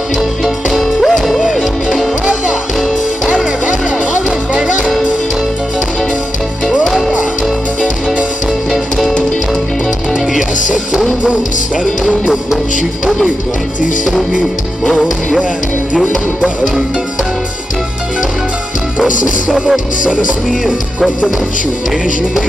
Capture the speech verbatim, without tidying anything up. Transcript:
Opa! Baila, baila, vamos bailar. Opa! Ja sa tugom, starim drugom, noći pobegla, ti s drugim, moja ljubavi. Ko se s tobom sada smije, ko te noću nježno.